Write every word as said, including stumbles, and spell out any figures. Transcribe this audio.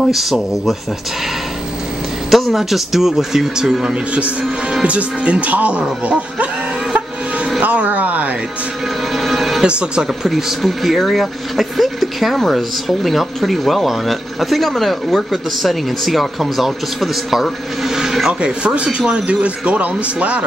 My soul with it. Doesn't that just do it with you too? I mean, it's just, it's just intolerable. Alright. This looks like a pretty spooky area. I think the camera is holding up pretty well on it. I think I'm gonna work with the setting and see how it comes out just for this part. Okay, first what you wanna do is go down this ladder.